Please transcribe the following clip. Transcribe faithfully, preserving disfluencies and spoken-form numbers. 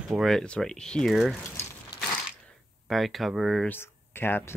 For it is right here. Battery covers, caps.